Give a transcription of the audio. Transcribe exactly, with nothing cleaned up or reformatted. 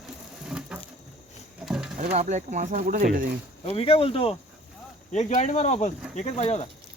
अरे बा, आपल्या एका माणसानं कुठं ठेवलं त्यांनी? अहो, मी काय बोलतो, एक जॉईंट मार वापस, एकच पाहिजे होता.